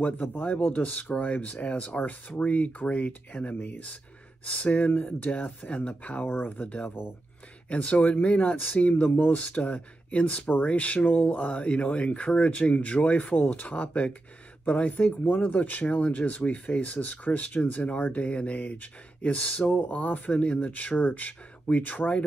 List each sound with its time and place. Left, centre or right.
0.0 s speech: left
3.5 s speech: left
4.5 s speech: left
6.2 s speech: left
9.3 s speech: left
11.6 s speech: left
14.9 s speech: left
17.6 s speech: left